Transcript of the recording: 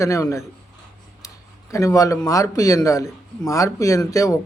ఉన్నది. కానీ వాళ్ళు మార్పు చెందాలి. మార్పు చెందితే.